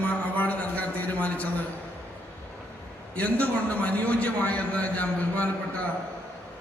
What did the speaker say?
Award നൽകാൻ തീരുമാനിച്ചത് എന്തുകൊണ്ടും അനുയോജ്യമായെന്ന് ഞാൻ ബഹുമാനപ്പെട്ട.